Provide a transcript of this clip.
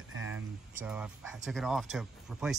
And so I took it off to replace